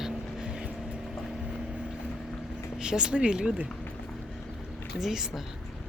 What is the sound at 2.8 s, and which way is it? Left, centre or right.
Speech, centre.